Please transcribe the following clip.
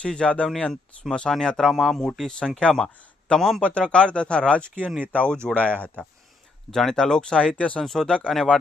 જાદવની સ્મશાન યાત્રામાં મોટી સંખ્યામાં તમામ પત્રકાર તથા રાજકીય નેતાઓ જોડાયા હતા. જાણીતા લોક સાહિત્ય સંશોધક અને